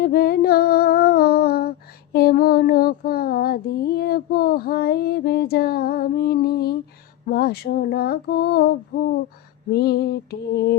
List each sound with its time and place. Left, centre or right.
0.0 s female singing: left
9.7 s female singing: left